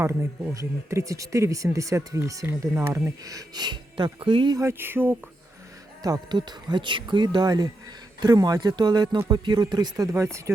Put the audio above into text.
Боже мій, 34,88 одинарний. Такий гачок. Так, тут гачки далі. Тримач для туалетного папіру 321.